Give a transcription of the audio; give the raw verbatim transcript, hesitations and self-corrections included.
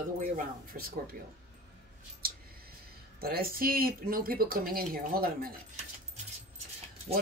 Other way around for Scorpio. But I see new people coming in here. Hold on a minute. What